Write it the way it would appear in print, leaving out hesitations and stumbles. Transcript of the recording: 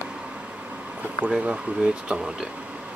これが震えてたので。